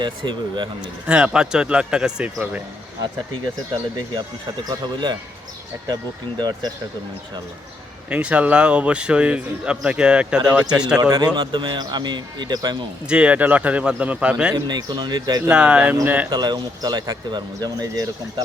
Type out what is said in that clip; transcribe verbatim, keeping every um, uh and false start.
Save হবে এখন নিলে? হ্যাঁ, পাঁচ ছয় লাখ টাকা সেভ হবে। আচ্ছা ঠিক আছে, তাহলে দেখি আপনার সাথে কথা বলে একটা বুকিং দেওয়ার চেষ্টা করবো ইনশাল্লাহ। ইনশাল্লাহ অবশ্যই আপনাকে একটা দেওয়ার চেষ্টা করব। লটারির মাধ্যমে আমি এটা পাইমু? জি, এটা লটারির মাধ্যমে পাবেন। মানে এমনি কোনো নির্ধারিত নাই যে আমি না, এমনি- অমুক তলায় অমুক তলায় থাকতে পারবো, যেমন এই যে এরকম।